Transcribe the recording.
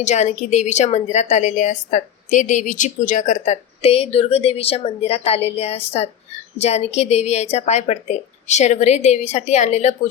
जानकी देवीच्या मंदिरात आलेले असतात. ते देवीची पूजा करतात. ते दुर्गदेवीच्या मंदिरात आलेले असतात. जानकी देवी यायचा पाय पडते. शर्वरी देवीसाठी आणलेलं.